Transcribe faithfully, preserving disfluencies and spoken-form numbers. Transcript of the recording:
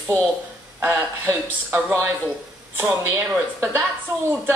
For uh, Hope's arrival from the Emirates. But that's all done.